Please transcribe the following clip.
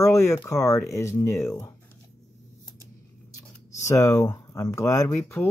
Kirlia card is new. So I'm glad we pulled